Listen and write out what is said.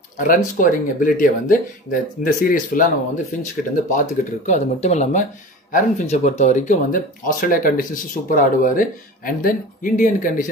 Run scoring எபிலிட்டியை வந்து இந்த series ஃபுல்லாக நம்ம வந்து ஃபின்ச் கிட்ட வந்து பார்த்துக்கிட்டு இருக்கோம். அது மட்டும் இல்லாமல் ஆரன் ஃபின்ச்சை பொறுத்த வரைக்கும் வந்து ஆஸ்திரேலியா கண்டிஷன்ஸும் சூப்பராக ஆடுவார். And then Indian condition.